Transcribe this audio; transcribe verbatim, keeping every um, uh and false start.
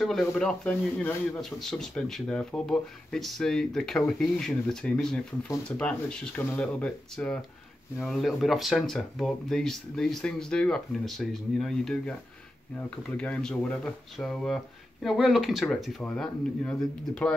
A little bit off, then you you know you, that's what the subs bench are there for. But it's the the cohesion of the team, isn't it, from front to back, that's just gone a little bit, uh, you know, a little bit off centre. But these these things do happen in a season. You know, you do get, you know, a couple of games or whatever. So uh, you know, we're looking to rectify that, and you know, the the players.